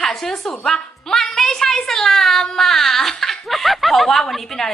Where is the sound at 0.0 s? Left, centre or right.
Centre.